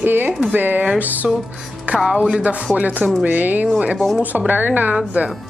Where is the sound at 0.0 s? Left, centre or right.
Right.